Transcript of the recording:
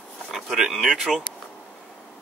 I can put it in neutral.